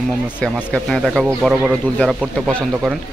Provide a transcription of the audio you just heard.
মোহাম্মদ সিয়াম। আজকে আপনাদের দেখাবো বড় বড় দুল যারা পড়তে পছন্দ করেন।